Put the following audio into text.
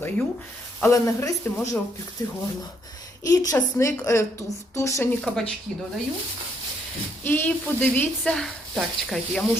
Даю, але не гризти, може опікти горло. І часник, тушені кабачки додаю. І подивіться, так, чекайте, я мушу.